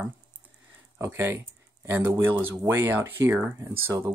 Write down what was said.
Okay, and the wheel is way out here, and so the